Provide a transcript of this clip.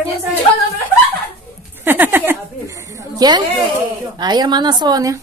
¿Quién? Ay, hermana Sonia.